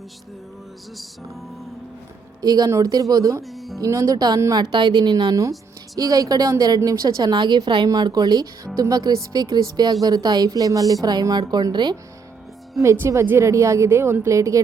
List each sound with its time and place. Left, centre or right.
2.4 s speech: right
2.6 s speech: right
3.4 s music: centre
3.8 s speech: right
4.5 s speech: right
7.9 s speech: right
12.8 s a woman's voice: right
14.3 s speech: right